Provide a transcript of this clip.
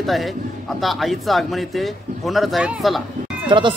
आहे. आता आईचं आगमन इथे होणारच आहे. चला तर आता.